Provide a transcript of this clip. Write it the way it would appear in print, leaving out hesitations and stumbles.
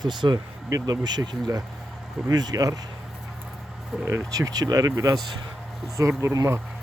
Bir de bu şekilde rüzgar çiftçileri biraz zor duruma.